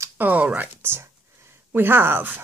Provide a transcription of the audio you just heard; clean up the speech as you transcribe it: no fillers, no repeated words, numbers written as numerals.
All right, we have